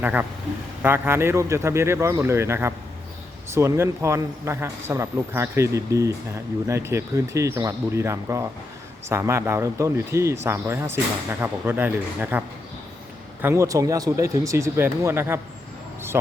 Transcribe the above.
นะครับ ราคานี้รวมจดทะเบียนเรียบร้อยหมดเลยนะครับ ส่วนเงินผ่อนนะฮะสำหรับลูกค้าเครดิตดีนะฮะอยู่ในเขตพื้นที่จังหวัดบุรีรัมย์ก็สามารถดาวน์เริ่มต้นอยู่ที่ 350 บาทนะครับออกรถได้เลยนะครับ ค่างวดส่งยาวสุดได้ถึง 48 งวดนะครับ